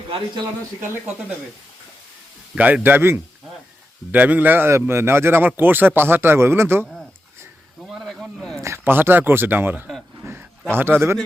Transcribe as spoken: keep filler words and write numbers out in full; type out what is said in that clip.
গাড়ি চালানো শিখালে কত নেবে? গাড়ি ড্রাইভিং ড্রাইভিং নেওয়ার জন্য আমার কোর্স হয় পাঁচ হাজার টাকা করে, বুঝলেন তো? তোমার এখন পাঁচ হাজার টাকা কোর্স এটা আমার, পাঁচ হাজার টাকা দেবেন।